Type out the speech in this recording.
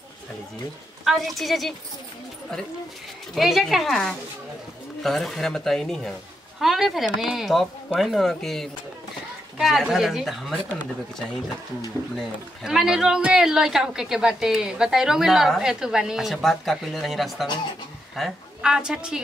साली जी। अरे जीजा जी। अरे एजा कहाँ? तोहरे फेरा में तो नहीं है। हमरे फेरा में? तो कहे ना कि ज्यादा का जीजा जी? तो हमरे पर न देवे के चाही, त तू अपने फेरा माने रउए लइका होके के बाटे, बताई रउए ना। लड़ एथु बानी। अच्छा, बात का कइले रही रास्ता में हैं? अच्छा ठीक।